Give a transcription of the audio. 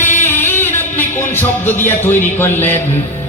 আপনি কোন শব্দ দিয়ে তৈরি করলেন?